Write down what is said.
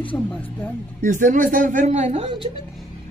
Son bastante. ¿Y usted no está enfermo de nada, don Chepito?